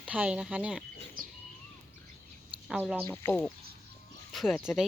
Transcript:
ไทยนะคะเนี่ย เอาลองมาปลูก เผื่อจะได้